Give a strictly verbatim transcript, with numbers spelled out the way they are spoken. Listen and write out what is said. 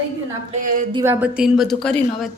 થઈ ગયું ને આપણે દીવાબત્તી ને બધું કરીને હવે.